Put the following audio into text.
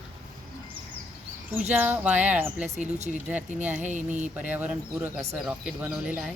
पूजा वायाळ आपल्या सेलूची विद्यार्थिनी आहे. हिने पर्यावरणपूरक असं रॉकेट बनवलेलं आहे.